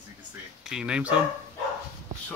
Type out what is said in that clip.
You can see. Can you name some? Sure.